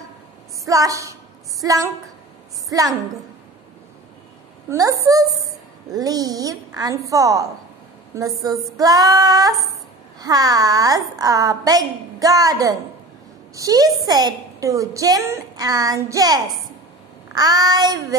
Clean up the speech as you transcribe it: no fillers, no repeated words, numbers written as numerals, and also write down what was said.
Slush, slunk, slung. Mrs. Leaf and Fall. Mrs. Glass has a big garden. She said to Jim and Jess, I